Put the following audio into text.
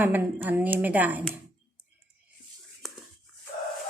มันอันนี้ไม่ได้นะ